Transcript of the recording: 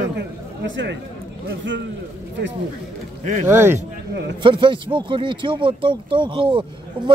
سعيد في الفيسبوك. اي في الفيسبوك واليوتيوب والطوك طوك.